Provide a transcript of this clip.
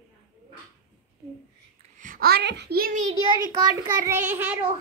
और ये video record कर रहे हैं।